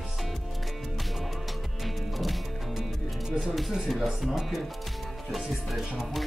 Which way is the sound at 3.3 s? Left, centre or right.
Centre.